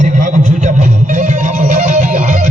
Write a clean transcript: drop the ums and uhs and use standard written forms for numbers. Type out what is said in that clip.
ભાગ છૂટ્યા.